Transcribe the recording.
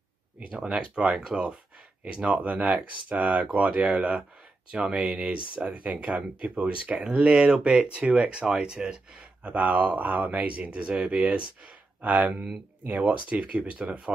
He's not the next Brian Clough. He's not the next Guardiola. Do you know what I mean? I think people are just getting a little bit too excited about how amazing De Zerbi is. You know, what Steve Cooper's done at